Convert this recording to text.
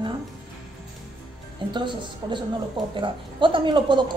¿No? Entonces, por eso no lo puedo pegar. O también lo puedo